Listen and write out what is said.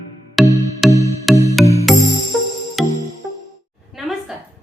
नमस्कार.